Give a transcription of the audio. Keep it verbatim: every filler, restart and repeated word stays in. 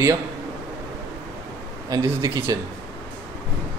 Area, and this is the kitchen.